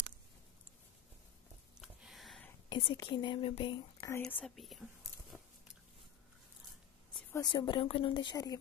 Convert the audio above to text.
Esse aqui, né, meu bem? Ah, eu sabia. Se fosse o branco, eu não deixaria.